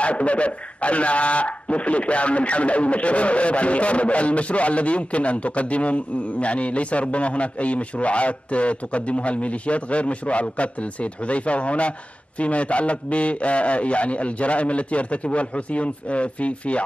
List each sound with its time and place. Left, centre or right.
0.0 s speech: left